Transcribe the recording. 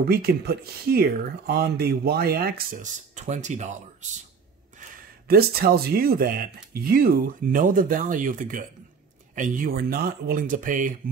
We can put here on the y-axis $20. This tells you that you know the value of the good and you are not willing to pay